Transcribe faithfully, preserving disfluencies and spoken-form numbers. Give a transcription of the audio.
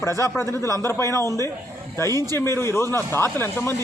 ప్రజాప్రతినిధులు అందరిపైన ఉంది. దయించి మీరు ఈ రోజున దాతలు ఎంతమంది.